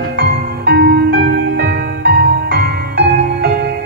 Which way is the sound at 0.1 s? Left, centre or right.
Right.